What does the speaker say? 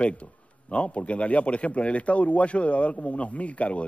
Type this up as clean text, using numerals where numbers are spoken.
Perfecto, ¿no? Porque en realidad, por ejemplo, en el Estado uruguayo debe haber como unos 1000 cargos.